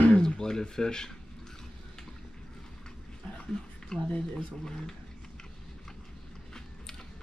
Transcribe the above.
Here's the blooded fish. I don't know if blooded is a word.